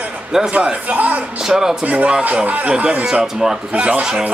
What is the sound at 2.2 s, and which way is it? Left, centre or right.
Speech, right.